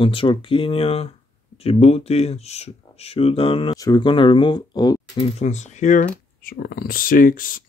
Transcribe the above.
Control Kenya, Djibouti, Sudan. So we're gonna remove all influence here. So round 6.